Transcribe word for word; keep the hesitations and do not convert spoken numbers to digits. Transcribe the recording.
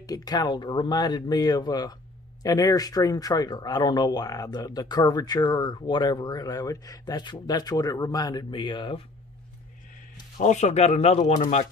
It kind of reminded me of a, an Airstream trailer. I don't know why, the, the curvature or whatever of it. That's, that's what it reminded me of. Also got another one in my